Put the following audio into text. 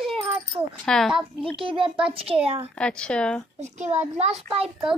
हाथ को। हाँ। तब लेकिन मैं बच गया। अच्छा। उसके बाद लास्ट पाइप।